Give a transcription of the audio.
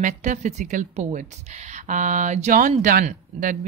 Metaphysical poets. John Donne, that